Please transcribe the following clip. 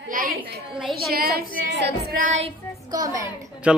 Like, share, subscribe, comment.